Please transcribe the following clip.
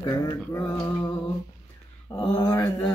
Grow, o'er the